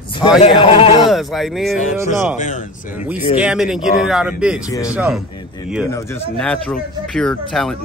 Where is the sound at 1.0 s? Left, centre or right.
Centre.